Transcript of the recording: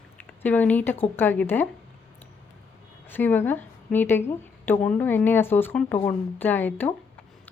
ಇವಾಗ ನೀಟಾಗಿ ಕುಕ್ಕಾಗಿದೆ. ಸೊ ಇವಾಗ ನೀಟಾಗಿ ತೊಗೊಂಡು ಎಣ್ಣೆನ ಸೋಸ್ಕೊಂಡು ತೊಗೊಂಡಾಯಿತು.